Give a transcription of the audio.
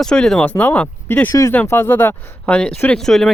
Söyledim aslında ama bir de şu yüzden fazla da hani sürekli söylemek.